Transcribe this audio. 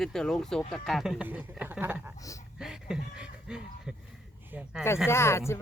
เตอร์โลงศพกะคัก เสื้อผ้า กะซ่าสิ